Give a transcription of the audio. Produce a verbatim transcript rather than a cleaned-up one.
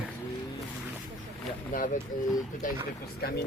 Nawet y, tutaj z wypustkami.